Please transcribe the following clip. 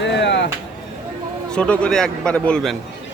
ছোট করে একবারে বলবেন।